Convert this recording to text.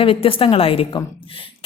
വ്യത്യസ്തങ്ങളായിരിക്കും.